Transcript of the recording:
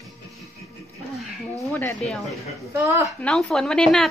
หมูแดดเดียว น้องฝนวันนี้หน้า